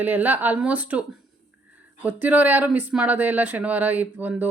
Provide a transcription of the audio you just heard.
ಎಲ್ಲ ಆಲ್ಮೋಸ್ಟು ಗೊತ್ತಿರೋರು ಯಾರು ಮಿಸ್ ಮಾಡೋದೇ ಇಲ್ಲ ಶನಿವಾರ ಈ ಒಂದು.